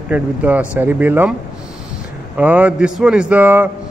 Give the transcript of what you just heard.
With the cerebellum. This one is the